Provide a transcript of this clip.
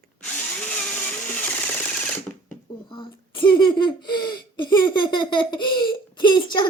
Oha. Çok.